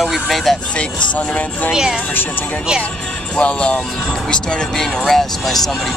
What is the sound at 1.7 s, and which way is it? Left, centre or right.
Speech, centre.